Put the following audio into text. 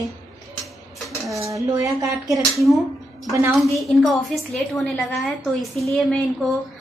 लोया काट के रखी हूँ, बनाऊंगी। इनका ऑफिस लेट होने लगा है तो इसीलिए मैं इनको।